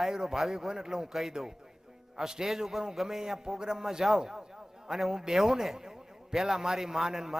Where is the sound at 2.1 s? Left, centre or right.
Centre.